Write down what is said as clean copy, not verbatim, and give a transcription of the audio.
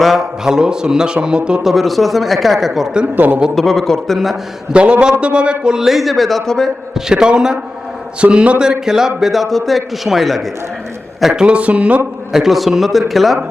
ভালো, সুন্নাহসম্মত। তবে রাসূল সাল্লাল্লাহু আলাইহি ওয়াসাল্লাম একা একা করতেন, দলবদ্ধভাবে করতেন না। দলবদ্ধভাবে করলেই যে বেদাত হবে সেটাও না। সুন্নতের খেলাফ বেদাত হতে একটু সময় লাগে। একটা হলো সুন্নত, একটা হলো সুন্নতের খেলাফ।